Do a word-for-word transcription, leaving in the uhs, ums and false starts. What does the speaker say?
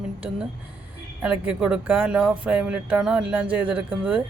Minute ഒന്ന് ഇളക്കി കൊടുക്കുക. ലോ ഫ്ലെയിമിലിട്ടാണ് എല്ലാം ചെയ്തെടുക്കുന്നത്.